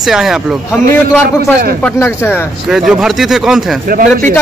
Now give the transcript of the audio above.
से आए हैं आप लोग? हम न्यू इतवारपुर पटना से हैं। जो भर्ती थे कौन थे? मेरे पिता।